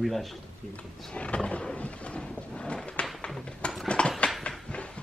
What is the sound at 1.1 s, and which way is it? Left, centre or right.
Wild animals, left.